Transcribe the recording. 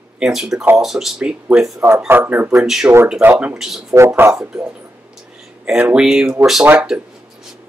Answered the call, so to speak, with our partner Brinshore Development, which is a for-profit builder. And we were selected.